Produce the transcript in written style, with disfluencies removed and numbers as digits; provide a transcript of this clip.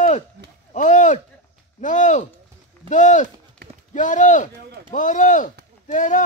7 8 9 10 11 12 13।